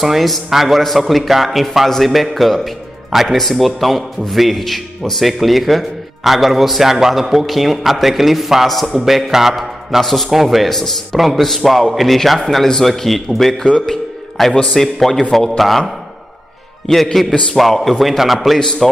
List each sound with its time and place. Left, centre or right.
0.0 s a man's voice: centre
13.6 s a man's voice: centre
14.4 s speech: centre
16.8 s speech: centre